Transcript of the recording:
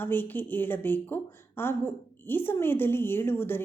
ನಾವೇಕೆ ಏಳಬೇಕು ಹಾಗೂ ಈ ಸಮಯದಲ್ಲಿ ಏಳುವುದರಿಂದ.